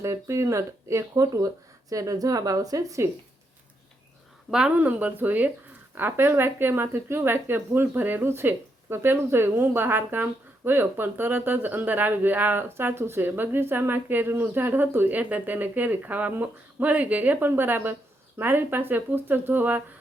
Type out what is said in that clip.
એટલે પીનટ એ ખોટું છે, એટલે જવાબ આવશે સી. 92 નંબર જોઈએ. આપેલ વાક્યમાંથી કયું વાક્ય ભૂલ ભરેલું છે? તો પેલું જોઈએ, હું બહાર ગામ ગયો પણ તરત જ અંદર આવી ગયો, આ સાચું છે. બગીચામાં કેરીનું ઝાડ હતું એટલે તેને કેરી ખાવા મળી ગઈ, એ પણ બરાબર. મારી પાસે પુસ્તક જોવા.